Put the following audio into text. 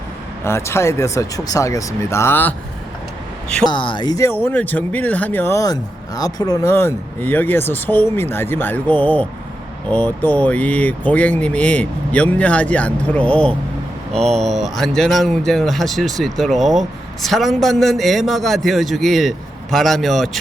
차에 대해서 축사하겠습니다. 이제 오늘 정비를 하면 앞으로는 여기에서 소음이 나지 말고 또 이 고객님이 염려하지 않도록 안전한 운전을 하실 수 있도록 사랑받는 애마가 되어주길 바라며.